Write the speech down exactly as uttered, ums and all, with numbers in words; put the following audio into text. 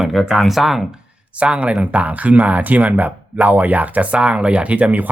มือนกับการสร้างสร้างอะไรต่างๆ ขึ้นมาที่มันแบบเราอะอยากจะสร้างเราอยากที่จะมี